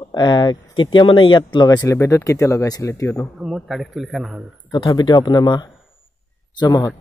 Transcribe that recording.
কেতিয়া মানে ইয়াত লগাইছিলে, বেডত কেতিয়া লগাইছিলে তিয়ঁহটো? মোৰ তাৰিখটো লিখা নহ'ল। তথাপিতো আপোনাৰ মাহ, 6 মাহত।